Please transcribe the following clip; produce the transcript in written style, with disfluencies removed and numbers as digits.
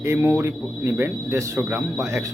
এই মৌরি নেবেন 150 গ্রাম বা 100।